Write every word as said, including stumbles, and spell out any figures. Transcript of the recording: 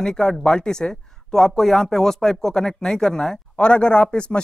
पानी का बाल्टी से, तो आपको यहाँ पे होस पाइप को कनेक्ट नहीं करना है। और अगर आप इस